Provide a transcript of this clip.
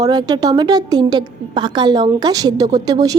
বড় একটা টমেটো আর 3টে পাকা লঙ্কা সেদ্ধ করতে বসিয়ে।